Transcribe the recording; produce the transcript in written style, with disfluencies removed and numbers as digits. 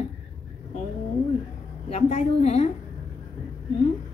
Ôi, gặm tay tôi hả? Ừ.